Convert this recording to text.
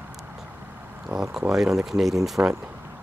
All quiet on the Canadian front.